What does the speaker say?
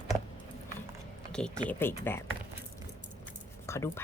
เก๋ๆไปอีกแบบ ขอดู